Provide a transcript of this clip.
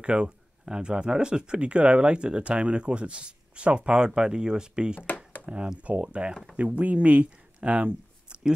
Drive. Now this was pretty good. I liked it at the time, and of course it's self-powered by the USB port there. The WiiMe.